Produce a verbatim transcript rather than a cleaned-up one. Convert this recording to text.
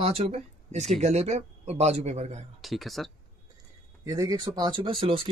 पाँच रुपये इसके गले पे और बाजू पे वर्क आएगा। ठीक है सर। ये देखिए एक सौ पाँच रुपये सिलोस्की।